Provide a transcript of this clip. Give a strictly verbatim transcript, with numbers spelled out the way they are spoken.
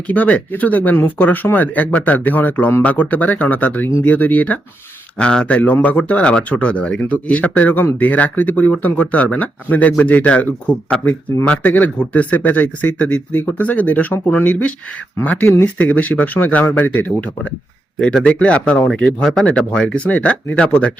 কিভাবে? কিছু দেখবেন মুভ করার সময় একবার তার দেহ অনেক লম্বা করতে পারে, কারণ তার রিং দিয়ে তৈরি এটা, আহ, তাই লম্বা করতে পারে, আবার ছোট হতে পারে। কিন্তু এই সাপটা এরকম দেহের আকৃতি পরিবর্তন করতে পারবে না। আপনি দেখবেন যে এটা খুব আপনি মারতে গেলে ঘুরতেছে, পেঁচাইতেছে, ইত্যাদি ইত্যাদি করতেছে, কিন্তু এটা সম্পূর্ণ নির্বিষ। মাটির নিচ থেকে বেশিরভাগ সময় গ্রামের বাড়িতে এটা উঠে পড়ে। তো এটা দেখলে আপনারা অনেকেই ভয় পান, এটা ভয়ের কিছু না, এটা নিরাপদ একটা।